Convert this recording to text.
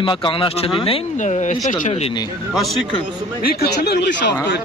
Հիմա կանգնած չլինեին, այսպես չէր լինի։ Այսինքն, ինքը չլեր, ուրիշ ավտո էր։